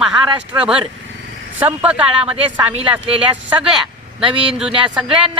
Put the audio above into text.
महाराष्ट्रभर संप काळामध्ये सामील असलेल्या सगळ्या नवीन जुन्या सगळ्यांना.